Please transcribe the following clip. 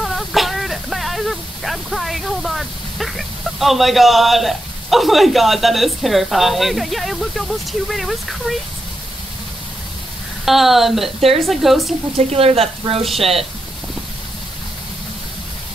Off guard. My eyes are. I'm crying. Hold on. Oh my god. Oh my god, that is terrifying. Oh my god, yeah, it looked almost human. It was crazy. There's a ghost in particular that throws shit.